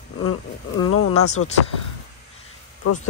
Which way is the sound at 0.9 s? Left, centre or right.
Left.